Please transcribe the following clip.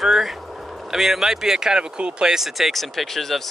I mean, it might be a kind of a cool place to take some pictures of